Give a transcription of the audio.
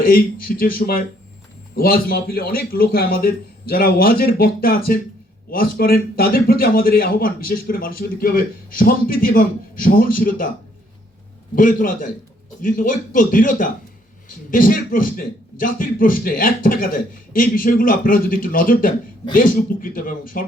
এই শীতের সময় ওয়াজ মাহফিলে অনেক লোক হয়, আমাদের যারা ওয়াজের বক্তা আছেন, ওয়াজ করেন, তাদের প্রতি আমাদের এই আহ্বান, বিশেষ করে মানুষের মধ্যে কিভাবে সম্প্রীতি এবং সহনশীলতা গড়ে তোলা যায়, কিন্তু ঐক্য, দৃঢ়তা, দেশের প্রশ্নে, জাতির প্রশ্নে এক থাকা যায়, এই বিষয়গুলো আপনারা যদি একটু নজর দেন, দেশ উপকৃত হবে এবং।